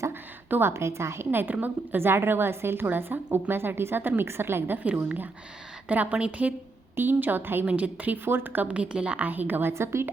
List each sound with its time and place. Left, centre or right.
0.1 s a sound: right
0.7 s a woman's voice: right
2.0 s a woman's voice: right
4.8 s a woman's voice: right
6.9 s a woman's voice: right
7.7 s a woman's voice: right
8.6 s a woman's voice: right
9.7 s a woman's voice: right